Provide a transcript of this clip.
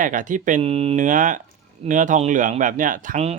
กๆอ่ะที่เป็นเนื้อทองเหลืองแบบเนี้ยทั้ง